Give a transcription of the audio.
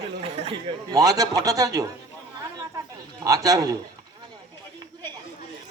Mahadev Bhattacharya, Acharya.